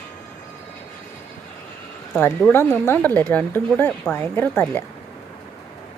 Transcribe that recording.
തല്ലൂടാൻ നിന്നാണ്ടല്ലേ രണ്ടും കൂടെ ഭയങ്കര തല്ല.